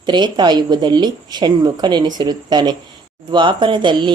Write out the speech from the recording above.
ತ್ರೇತಾಯುಗದಲ್ಲಿ ಷಣ್ಮುಖನೆನಿಸಿರುತ್ತಾನೆ. ದ್ವಾಪರದಲ್ಲಿ.